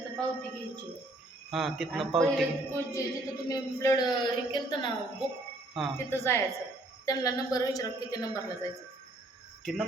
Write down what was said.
पावती घ्यायची. हां, तिथनं आणि पावती. पहिलं जिथं तुम्ही ब्लड हे केलं ना बुक, तिथं जायचं, त्यांना नंबर विचारा किती नंबरला जायचं. ती.